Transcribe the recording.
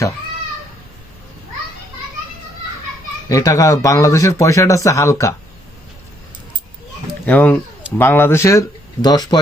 এই টাকা বাংলাদেশের পয়সাটা হচ্ছে হালকা, এবং বাংলাদেশের 10।